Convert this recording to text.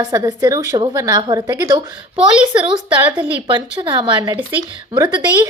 ಸದಸ್ಯರು ಶವವನ್ನು ಹೊರತೆಗೆದು ಪೊಲೀಸರು ಸ್ಥಳದಲ್ಲಿ ಪಂಚನಾಮ ನಡೆಸಿ ಮೃತದೇಹ.